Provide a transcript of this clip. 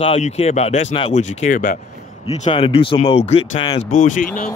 All you care about. That's not what you care about. You trying to do some old good times bullshit. You know,